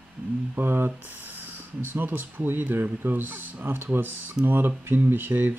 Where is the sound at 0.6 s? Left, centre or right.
Right.